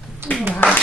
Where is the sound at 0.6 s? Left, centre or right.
Left.